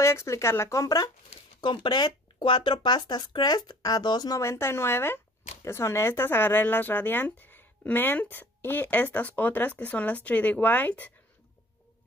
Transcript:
Voy a explicar la compra. Compré 4 pastas Crest a $2.99, que son estas. Agarré las Radiant Mint y estas otras que son las 3D White.